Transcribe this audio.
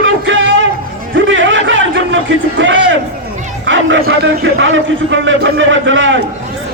কেউ যদি এলাকার জন্য কিছু করেন, আমরা তাদেরকে ভালো কিছু করলে ধন্যবাদ জানাই।